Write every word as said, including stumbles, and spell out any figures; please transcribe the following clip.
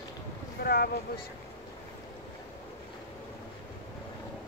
Браво, выше.